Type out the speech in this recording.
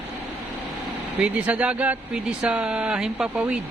Pwede sa dagat, pwede sa himpapawid.